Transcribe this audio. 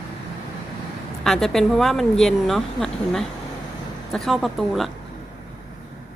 อาจจะเป็นเพราะว่ามันเย็นเนาะน่ะเห็นไหม จะเข้าประตูละ